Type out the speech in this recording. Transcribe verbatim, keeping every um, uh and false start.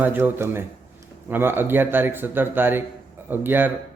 જો તમે આમાં અગિયાર તારીખ, સત્તર તારીખ, અગિયાર.